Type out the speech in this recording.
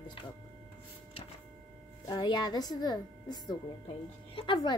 This book. Yeah, this is a weird page. I've read.